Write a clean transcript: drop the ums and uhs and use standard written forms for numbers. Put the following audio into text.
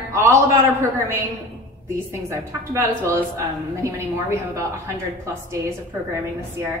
All about our programming, these things I've talked about, as well as many, many more. We have about 100 plus days of programming this year.